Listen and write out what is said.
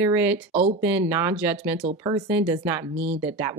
Open, non-judgmental person does not mean that that